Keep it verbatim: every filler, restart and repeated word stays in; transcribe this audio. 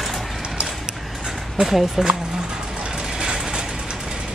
Okay, so y'all.